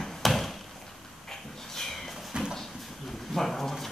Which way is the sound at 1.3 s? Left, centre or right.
Centre.